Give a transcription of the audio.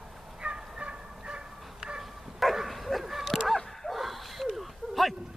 Hai.